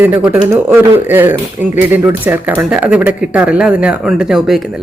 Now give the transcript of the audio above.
ഇതിന്റെ കൂട്ടത്തിൽ ഒരു ഇൻഗ്രീഡിയന്റ് കൂടി ചേർക്കാറുണ്ട്. അതിവിടെ കിട്ടാറില്ല, അതിനെ കൊണ്ട് ഞാൻ ഉപയോഗിക്കുന്നില്ല.